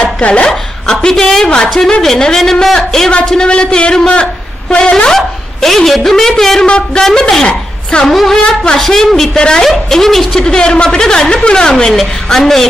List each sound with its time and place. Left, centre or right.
0.0 s a sound: left
0.5 s a woman's voice: centre
3.3 s a man's voice: left
4.9 s a man's voice: centre
6.6 s a sound: left
7.1 s a man's voice: centre
7.4 s a sound: left
8.1 s a man's voice: centre
10.4 s a man's voice: left
11.9 s a man's voice: centre